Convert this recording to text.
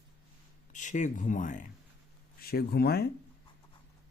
সে ঘুমায়, সে ঘুমায়।